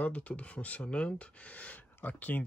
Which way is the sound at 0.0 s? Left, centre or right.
Left.